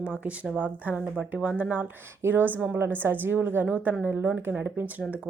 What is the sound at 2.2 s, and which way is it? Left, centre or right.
Speech, right.